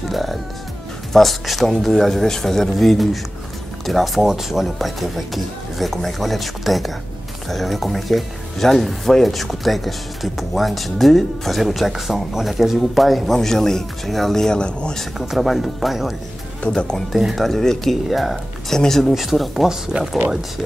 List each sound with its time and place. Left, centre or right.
0.1 s music: centre
1.1 s speech: centre
15.1 s speech: centre
16.6 s speech: centre
17.4 s speech: centre